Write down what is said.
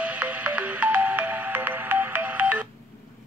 (no speech)